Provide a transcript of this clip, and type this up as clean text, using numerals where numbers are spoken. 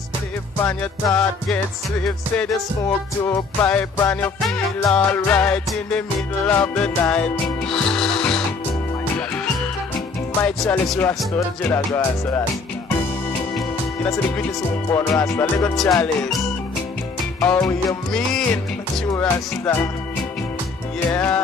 Spliff and your thought get swift. Say the smoke to a pipe and you feel alright in the middle of the night. My chalice Rasta, the Jeddah go Rasta. You know, see the greatest one born Rasta, little chalice. Oh, you mean, true Rasta? Yeah.